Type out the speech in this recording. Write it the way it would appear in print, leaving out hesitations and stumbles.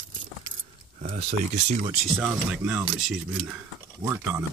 So you can see what she sounds like now that she's been worked on a